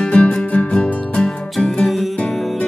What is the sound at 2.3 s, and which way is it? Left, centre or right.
Music, centre.